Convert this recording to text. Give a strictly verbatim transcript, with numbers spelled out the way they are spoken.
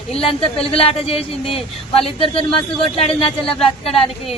ఇల్లంతా పెలుగులాట చేసింది. వాళ్ళిద్దరితో మస్తు కొట్లాడింది నా చెల్లె బ్రతకడానికి.